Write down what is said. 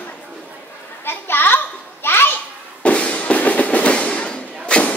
Đánh chỗ. Chạy.